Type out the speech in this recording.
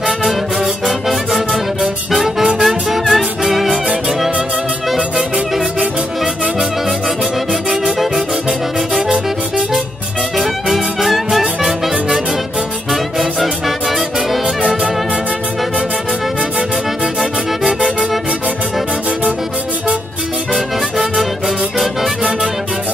(no speech)